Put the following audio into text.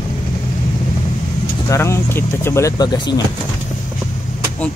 Sekarang kita coba lihat bagasinya.